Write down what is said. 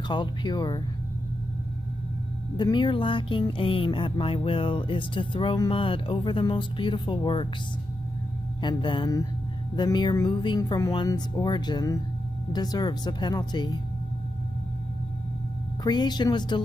Called pure. The mere lacking aim at my will is to throw mud over the most beautiful works, and then the mere moving from one's origin deserves a penalty. Creation was